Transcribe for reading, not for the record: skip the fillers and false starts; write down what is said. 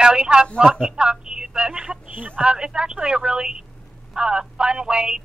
We have walkie-talkies, and it's actually a really fun way.